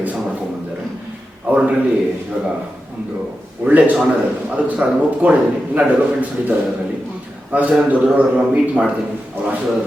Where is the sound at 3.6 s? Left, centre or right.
Centre.